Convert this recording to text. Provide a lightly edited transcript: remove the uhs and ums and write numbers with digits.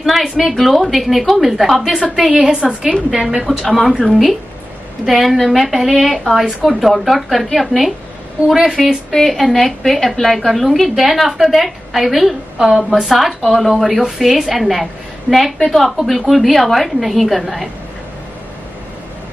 इतना इसमें ग्लो देखने को मिलता है। आप देख सकते हैं ये है सनस्क्रीन। Then मैं कुछ अमाउंट लूंगी। Then मैं पहले इसको डॉट डॉट करके अपने पूरे फेस पे एंड नेक पे अप्लाई कर लूंगी। Then after that I will massage all over your face and neck. Neck पे तो आपको बिल्कुल भी अवॉइड नहीं करना है।